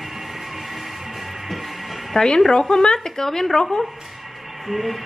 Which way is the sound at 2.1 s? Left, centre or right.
Centre.